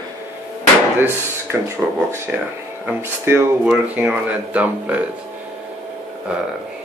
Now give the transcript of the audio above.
This control box here, I'm still working on a dump load.